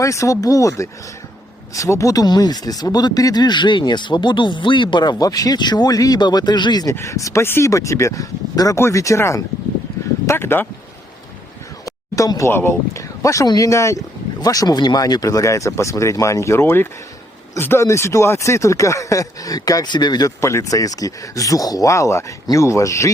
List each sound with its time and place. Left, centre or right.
0.0 s speech: left
2.2 s speech: left
6.9 s speech: left
12.1 s speech: left
12.5 s speech: left
14.4 s speech: left
20.4 s speech: left